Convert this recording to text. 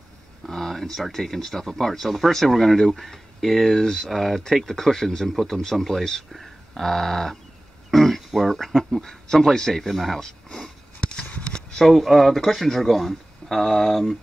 And start taking stuff apart. So the first thing we're going to do is take the cushions and put them someplace where someplace safe in the house. So the cushions are gone.